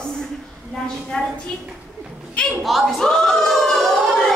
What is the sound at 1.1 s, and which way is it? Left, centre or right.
Speech, centre.